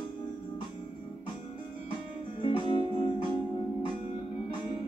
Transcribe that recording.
(no speech)